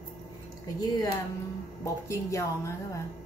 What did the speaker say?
Rồi với bột chiên giòn các bạn.